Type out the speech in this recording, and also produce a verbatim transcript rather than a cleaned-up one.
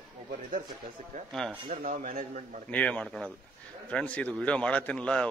ಒಬ್ಬರು ಇದಾರೆ ಸರ್ ಕೆಲ್ಸಕ್ಕೆ. ಹಾಂ. ಅಂದ್ರೆ ನಾವು ಮ್ಯಾನೇಜ್ಮೆಂಟ್ ಮಾಡ್ತೀವಿ. ನೀವೇ ಮಾಡ್ಕೊಳೋದು. ಫ್ರೆಂಡ್ಸ್, ಇದು ವಿಡಿಯೋ ಮಾಡತ್ತೀನಲ್ಲ.